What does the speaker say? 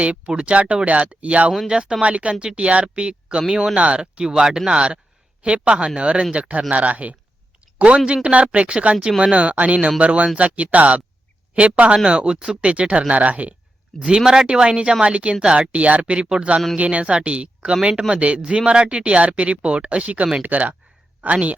पुढच्या आठवड्यात याहून जास्त मालिकांची TRP कमी होणार की वाढणार हे पाहणं रंजक ठरणार आहे. कोण जिंकणार प्रेक्षकांची मनं आणि नंबर 1चा किताब हे पाहणं उत्सुकतेचे ठरणार आहे. झी मराठी वाहिनीच्या मालिकेंचा TRP report जाणून घेण्यासाठी कमेंटमध्ये झी मराठी TRP report अशी कमेंट करा आणि.